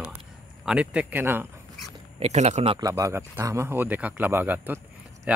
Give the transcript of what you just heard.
අනිත් එක්කෙනා එක ලකුණක් ලබා ගත්තාම හෝ දෙකක් ලබා ගත්තොත්.